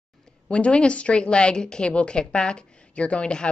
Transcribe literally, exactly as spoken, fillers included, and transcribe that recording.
When doing a straight leg cable kickback, you're going to have